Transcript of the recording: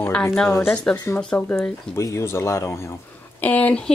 I know, that stuff smells so good. We use a lot on him. And